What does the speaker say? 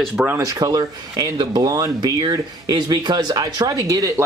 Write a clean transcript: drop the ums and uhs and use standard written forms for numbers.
Brownish color and the blonde beard is because I tried to get it